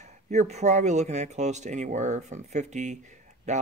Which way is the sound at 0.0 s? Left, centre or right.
Right.